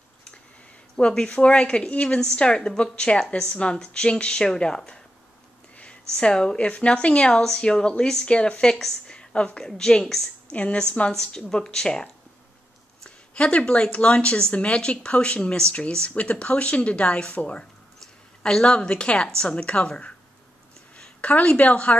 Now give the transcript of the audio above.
Well, before I could even start the book chat this month, Jinx showed up. So if nothing else, you'll at least get a fix of Jinx in this month's book chat. Heather Blake launches the Magic Potion Mysteries with a potion to die for. I love the cats on the cover. Carly Bell Hart.